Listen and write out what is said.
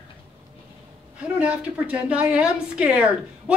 I don't have to pretend I am scared.